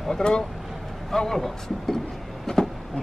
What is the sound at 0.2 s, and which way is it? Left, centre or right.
Speech, left.